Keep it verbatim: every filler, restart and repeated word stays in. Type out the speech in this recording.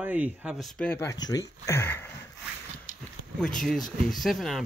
I have a spare battery, which is a seven amp.